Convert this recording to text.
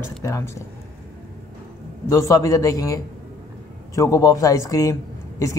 सकते हैं आराम से। दोस्तों आप इधर देखेंगे choco pops ice cream, इसकी।